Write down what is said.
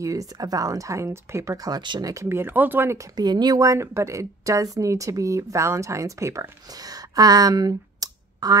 Use a Valentine's paper collection. It can be an old one, it can be a new one, but it does need to be Valentine's paper. I